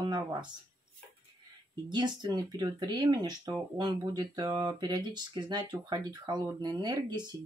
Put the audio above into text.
На вас. Единственный период времени, что он будет периодически, знаете, уходить в холодные энергии, сидеть.